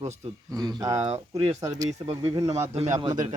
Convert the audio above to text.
প্রস্তুত। Courier service এবং বিভিন্ন মাধ্যমে আপনাদের।